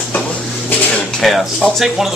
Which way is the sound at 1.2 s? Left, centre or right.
Centre.